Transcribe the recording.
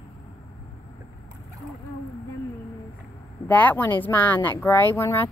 I don't know what them name is. That one is mine, that gray one right